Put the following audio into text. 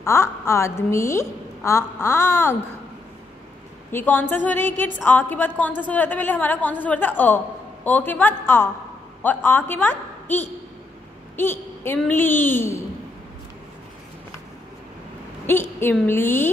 आ आदमी, आ आग। ये कौन सा स्वर है किड्स? आ के बाद कौन सा स्वर आता है? पहले हमारा कौन सा स्वर था? अ। अ के बाद आ, और आ के बाद ई। ई इमली, ई इमली।